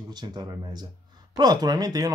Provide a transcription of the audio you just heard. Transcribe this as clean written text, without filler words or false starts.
500 euro al mese. Però naturalmente io